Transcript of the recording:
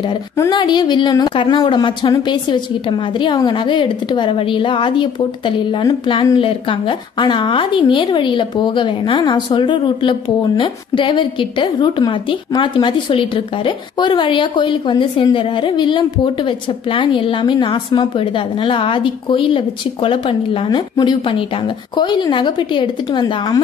முன்னாடியே வில்லனும் கர்ணாவோட மச்சானும் பேசி வச்சுக்கிட்ட மாதிரி அவங்க நகை எடுத்துட்டு வர வழியில ஆதியை போட்டு தள்ளிடலான்னு பிளான்ல இருக்காங்க. ஆனா ஆதி நேர் வழியில போக வேணாம், நான் சொல்ற ரூட்ல போன்னு டிரைவர் கிட்ட ரூட் மாத்தி மாத்தி மாத்தி சொல்லிட்டு இருக்காரு. ஒரு வழியா கோயிலுக்கு வந்து சேர்ந்துறாரு. வில்லன் போட்டு வச்ச பிளான் எல்லாமே நாசமா போயிடுது. அதனால ஆதி கோயில வச்சு கொலை பண்ணிடலான்னு முடிவு பண்ணிட்டாங்க. கோயில நகைப்பெட்டி எடுத்துட்டு வந்த அம்மன்.